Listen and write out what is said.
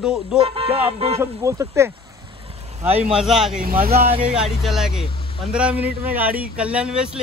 दो दो, क्या आप दो शब्द बोल सकते हैं? भाई, मजा आ गई, मजा आ गई गाड़ी चला के। 15 मिनट में गाड़ी कल्याण वेस्ट।